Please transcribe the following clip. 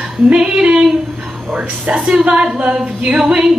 Mating or excessive I love youing.